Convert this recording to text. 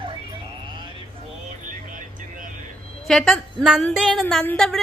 ചേട്ടൻ നന്ദയാണ്, നന്ദ ഇവിടെ.